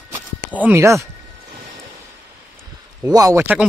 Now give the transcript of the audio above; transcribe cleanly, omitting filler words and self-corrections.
Oh, mirad. ¡Wow! Está